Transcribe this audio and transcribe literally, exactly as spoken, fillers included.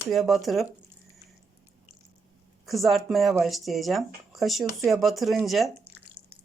Suya batırıp kızartmaya başlayacağım. Kaşığı suya batırınca.